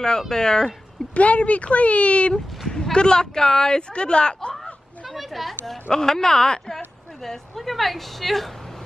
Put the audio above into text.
Out there. You better be clean. Good luck, guys. Good luck. Oh, come with us. Oh, I'm not. Dressed for this. Look at my shoe.